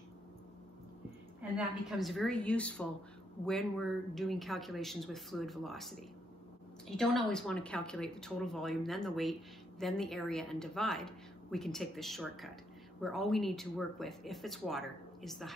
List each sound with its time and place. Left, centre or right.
1.6 s speech: centre